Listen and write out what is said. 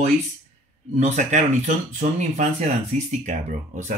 Boys no sacaron y son mi infancia dancística, bro. O sea,